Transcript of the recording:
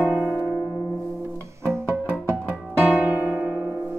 (no speech)